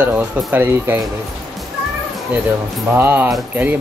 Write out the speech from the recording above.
रहो उसको करेगी कहीं नहीं। ये देखो बाहर कह रही है।